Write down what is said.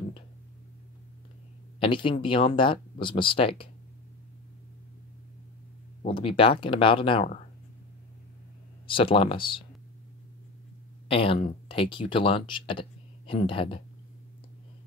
Anything beyond that was a mistake. "We'll be back in about an hour," said Lammas, "and take you to lunch at Hindhead."